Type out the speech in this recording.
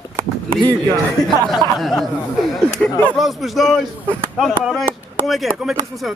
Liga. Aplausos para os dois. Então, parabéns. Como é que é? Como é que isso funciona?